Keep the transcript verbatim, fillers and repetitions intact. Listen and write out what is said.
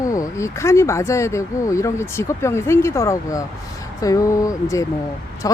이 칸이 맞아야 되고 이런 게 직업병이 생기더라고요. 그래서 요 이제 뭐 저.